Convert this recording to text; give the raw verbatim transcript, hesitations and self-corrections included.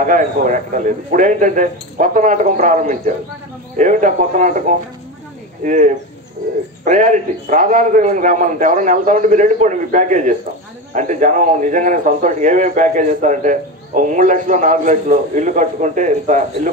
ఇంకో ఎక్కడా లేదు. ఇప్పుడు ఏంటంటే కొత్త నాటకం ప్రారంభించారు. ఏమిటి ఆ కొత్త నాటకం? ఇది ప్రయారిటీ, ప్రాధాన్యత కలిగిన గ్రామాలంటే ఎవరైనా వెళ్తామంటే మీరు వెళ్ళిపోండి, మీ ప్యాకేజ్ ఇస్తాం అంటే జనం నిజంగానే సంతోషం. ఏమేమి ప్యాకేజ్ ఇస్తారంటే ఓ మూడు లక్షలు నాలుగు లక్షలు ఇల్లు కట్టుకుంటే ఇంత ఇల్లు.